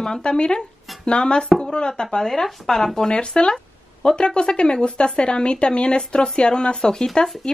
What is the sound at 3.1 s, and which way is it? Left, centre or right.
Speech, left.